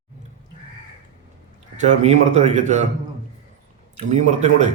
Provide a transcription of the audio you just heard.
അച്ഛാ മീൻ വറുത്ത കഴിക്കച്ചാ, മീൻ വറുത്തയും കൂടെ.